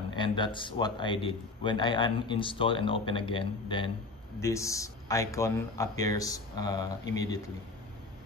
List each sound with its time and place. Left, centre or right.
0.1 s a man's voice: centre